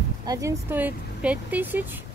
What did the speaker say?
Один стоит 5000.